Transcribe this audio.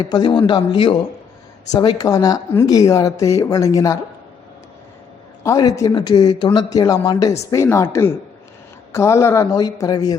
13ஆம் Leo சபைக்கான அங்கீகாரத்தை வழங்கினார். 1897ஆம் ஆண்டு ஸ்பெயின் நாட்டில் காலரா நோய் பரவியது.